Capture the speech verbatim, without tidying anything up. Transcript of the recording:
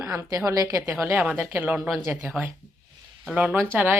আনতে হলে, খেতে হলে আমাদেরকে লন্ডন যেতে হয়। লন্ডন ছাড়া।